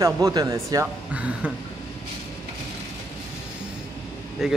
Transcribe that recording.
Verboten ist, ja.